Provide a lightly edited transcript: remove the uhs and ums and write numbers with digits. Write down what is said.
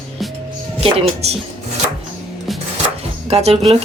কেটে নিচ্ছি। গাজরগুলো।